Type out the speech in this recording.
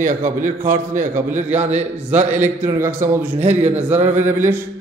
Yakabilir, kartını yakabilir. Yani elektronik aksam olduğu için her yerine zarar verebilir.